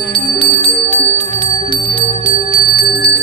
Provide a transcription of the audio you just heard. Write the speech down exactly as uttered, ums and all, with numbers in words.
(no speech)